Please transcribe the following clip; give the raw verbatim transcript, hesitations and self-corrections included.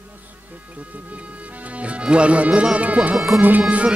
E guardo l'acqua come un